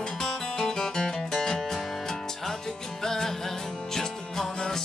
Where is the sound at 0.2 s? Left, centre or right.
Centre.